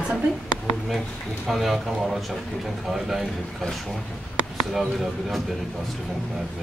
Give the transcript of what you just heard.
Որ մենք մի քանի անգամ առաջարկել ենք հայելային հետքաշում, սրա վերաբերյալ տեղեկացրել ենք նաև։